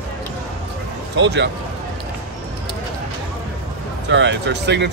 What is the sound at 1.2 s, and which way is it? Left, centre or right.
Speech, right.